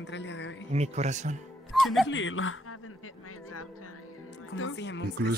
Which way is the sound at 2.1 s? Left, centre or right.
Left.